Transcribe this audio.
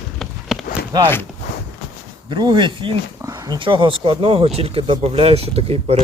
Далі. Другий фінт, нічого складного, тільки додаєш такий.